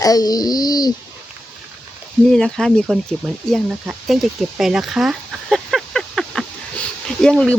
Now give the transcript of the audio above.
เอ้ย นี่นะคะ มีคนเก็บเหมือนเอี้ยงนะคะ เอี้ยงจะเก็บไปนะคะ เอี้ยงลืม